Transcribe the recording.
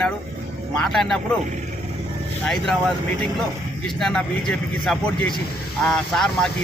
మాట్లాడినప్పుడు హైదరాబాద్ మీటింగ్లో కృష్ణన్న బీజేపీకి సపోర్ట్ చేసి ఆ సార్ మాకు.